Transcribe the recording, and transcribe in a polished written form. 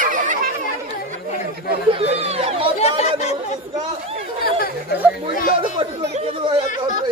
అమ్మ తాళాలు ముళ్ళను పట్టుకొని కింద.